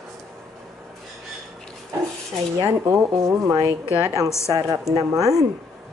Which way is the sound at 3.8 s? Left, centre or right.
Right.